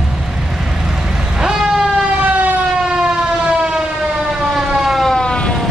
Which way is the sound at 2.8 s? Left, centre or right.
Centre.